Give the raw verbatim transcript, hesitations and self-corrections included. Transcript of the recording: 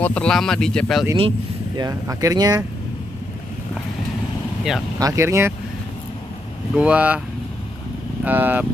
Terlama di J P L ini ya, akhirnya ya akhirnya gua uh,